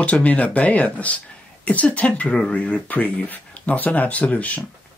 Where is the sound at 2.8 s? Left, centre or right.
Left.